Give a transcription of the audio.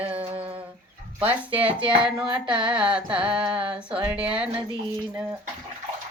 500च्या नोटा आता सोड्या नदीन.